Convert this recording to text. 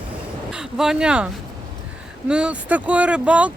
Ваня, ну з такою рибалкою.